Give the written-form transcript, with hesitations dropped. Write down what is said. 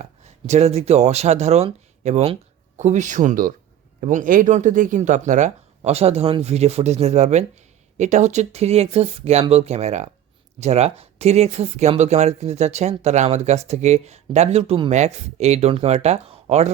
যেটা দেখতে অসাধারণ এবং খুবই সুন্দর। এবং এই ড্রোনটি দিয়ে কিন্তু আপনারা অসাধারণ ভিডিও ফুটেজ নিতে পারবেন। এটা হচ্ছে 3 axis gimbal camera. যারা 3 access gimbal camera কিনতে চাচ্ছেন, তারা আমাদের কাছ থেকে W2 max এই ড্রোন ক্যামেরাটা অর্ডার।